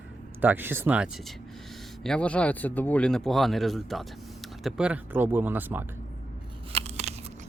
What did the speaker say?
Так, 16. Я вважаю, це доволі непоганий результат. Тепер пробуємо на смак.